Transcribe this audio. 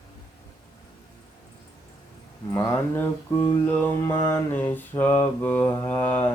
মান কুলমান সব।